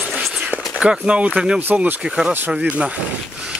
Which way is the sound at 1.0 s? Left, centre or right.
Right.